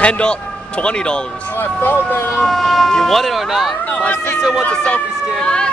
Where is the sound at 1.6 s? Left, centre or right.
Left.